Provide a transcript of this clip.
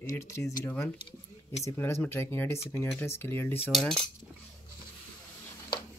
8301। ये शिपिंग में tracking ID, shipping address clearly show हो रहा है।